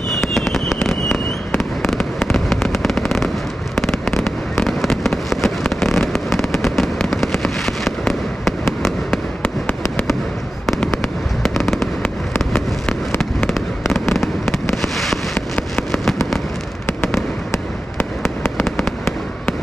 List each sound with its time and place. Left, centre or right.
0.3 s fireworks: centre
11.4 s fireworks: centre
13.5 s fireworks: centre
15.3 s fireworks: centre
17.5 s fireworks: left